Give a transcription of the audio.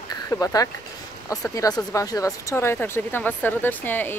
Chyba tak. Ostatni raz odzywałam się do Was wczoraj, także witam Was serdecznie.